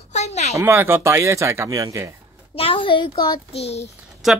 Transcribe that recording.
開埋。咁啊個底咧就係咁樣嘅。有去過地。側。